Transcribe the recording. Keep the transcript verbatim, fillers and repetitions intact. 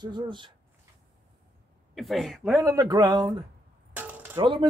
Scissors. If they land on the ground, throw them in.